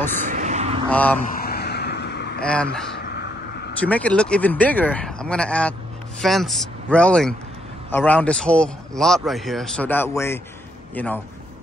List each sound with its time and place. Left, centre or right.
0.2 s a sound: right
0.8 s a man's voice: centre
1.3 s vehicle: left
2.4 s a man's voice: centre
3.8 s a man's voice: centre